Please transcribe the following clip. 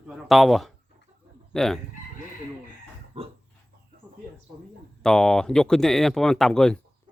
ต่อบ่ เนี่ย ต่อยกขึ้นเนี่ยเพราะมันต่ำเกิน